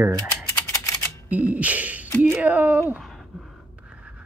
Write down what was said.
Yeah.